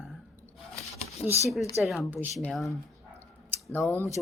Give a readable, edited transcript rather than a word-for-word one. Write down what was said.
21절을 한번 보시면 너무